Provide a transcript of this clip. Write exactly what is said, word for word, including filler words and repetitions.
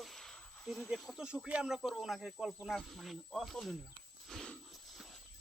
তিনি যে কত শুক্রিয়া আমরা করবো ওনাকে, কল্পনা মানে অতুলনীয়।